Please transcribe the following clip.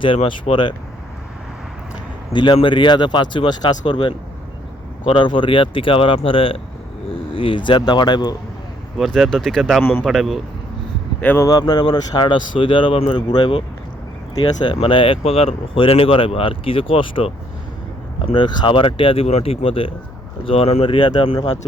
4 মাস পরে দিলে আপনার রিয়াদে 5-6 মাস কাজ করবেন, করার পর রিয়াদ থেকে আবার আপনার জেদ্দা পাঠাইবো, আবার জেদ্দা থেকে দাম্মাম পাঠাইবো। এভাবে আপনার মানে সারাটা সৌদি আরব আপনার ঘুরাইবো, ঠিক আছে? মানে এক প্রকার হয়রানি করাইবো। আর কি যে কষ্ট, আপনার খাবারের টিয়া দিব না ঠিক মতে। যখন আপনার রিয়াদে আপনার 5-6